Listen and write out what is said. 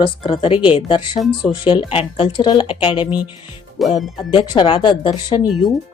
ಪುರಸ್ಕೃತರಿಗೆ Darshan social and cultural academy ಅಧ್ಯಕ್ಷರಾದ Darshan you.